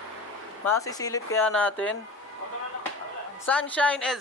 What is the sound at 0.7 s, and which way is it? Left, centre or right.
Speech, centre.